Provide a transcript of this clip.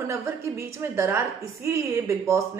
मुनव्वर के बीच में दरार इसीलिए बिग बॉस ने।